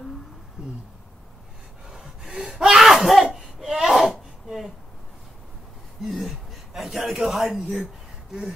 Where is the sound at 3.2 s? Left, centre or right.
Centre.